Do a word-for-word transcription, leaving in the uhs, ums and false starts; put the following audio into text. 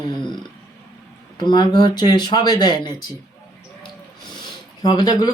তোমার হচ্ছে সবেদা এনেছি, সবেদাগুলো।